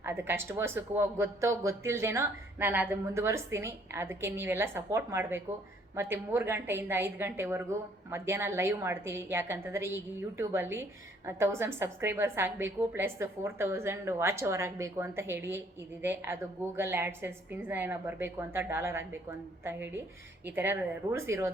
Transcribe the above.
ಅದು ಕಷ್ಟವೋ ಸುಖವೋ, ಗೊತ್ತೋ ಗೊತ್ತಿಲ್ಲದೇನೋ ನಾನು ಅದು ಮುಂದುವರಿಸ್ತೀನಿ. ಅದಕ್ಕೆ ನೀವೆಲ್ಲ ಸಪೋರ್ಟ್ ಮಾಡಬೇಕು. ಮತ್ತು 3 ಗಂಟೆಯಿಂದ 5 ಗಂಟೆವರೆಗೂ ಮಧ್ಯಾಹ್ನ ಲೈವ್ ಮಾಡ್ತೀವಿ. ಯಾಕಂತಂದರೆ ಈಗ ಯೂಟ್ಯೂಬಲ್ಲಿ 1000 ಸಬ್ಸ್ಕ್ರೈಬರ್ಸ್ ಆಗಬೇಕು, plus 4000 watch hour ಆಗಬೇಕು ಅಂತ ಹೇಳಿ ಇದಿದೆ. ಅದು Google AdSense pins ಏನೋ ಬರಬೇಕು ಅಂತ, ಡಾಲರ್ ಆಗಬೇಕು ಅಂತ ಹೇಳಿ ಈ ಥರ ರೂಲ್ಸ್ ಇರೋದು.